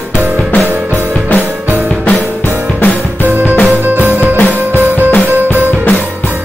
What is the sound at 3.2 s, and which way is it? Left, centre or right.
Music, right.